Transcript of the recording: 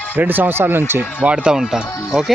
2 సంవత్సరాల నుంచి వాడుతూ ఉంటారు. ఓకే.